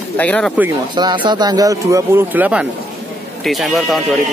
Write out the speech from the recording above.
Saya kira Rabu ini, Mas. Selasa tanggal 28 Desember tahun.